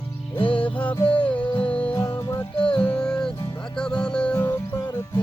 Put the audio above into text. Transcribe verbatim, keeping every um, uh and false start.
এভাবে আমাকে না কাঁদালেও পারতে।